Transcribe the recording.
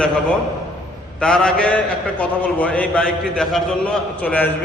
দেখাবো। তার আগে একটা কথা বলবো, এই বাইকটি দেখার জন্য চলে আসবে।